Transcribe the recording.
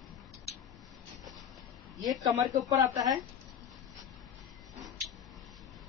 ये कमर के ऊपर आता है।